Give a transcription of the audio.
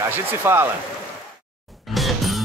A gente se fala.